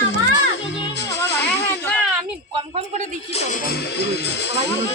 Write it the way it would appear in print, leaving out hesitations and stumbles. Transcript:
হ্যাঁ, না, আমি কম কম করে দিচ্ছি তো।